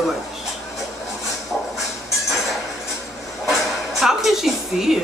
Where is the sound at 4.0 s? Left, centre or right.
Centre.